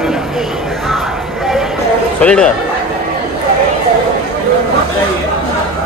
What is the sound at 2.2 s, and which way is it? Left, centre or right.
Speech, centre.